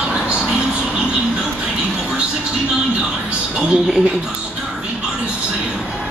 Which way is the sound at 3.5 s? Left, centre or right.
Centre.